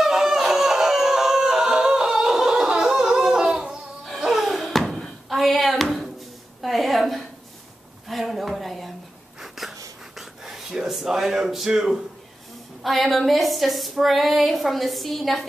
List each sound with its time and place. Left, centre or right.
0.0 s a sound: centre
4.2 s music: centre
4.6 s music: centre
6.6 s a sound: centre
9.4 s whispering: centre
12.8 s a woman's voice: centre